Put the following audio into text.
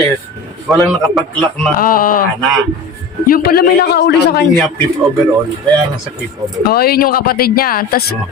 Walang nakapag-clock na Ana. Yung pala may nakauli sa kanya. Niya fifth overall. Kaya nasa fifth overall. Oo, yun yung kapatid niya. Tapos,